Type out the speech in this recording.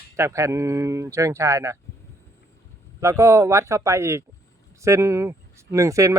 จากแผ่นเชิงชายนะ แล้วก็วัดเข้าไปอีกเซน1 เซน